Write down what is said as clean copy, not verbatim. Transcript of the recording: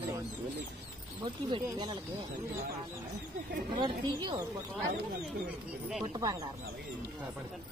బొట్లు పెట్టి పిల్లలకి తీయు పుట్ట బంగారం.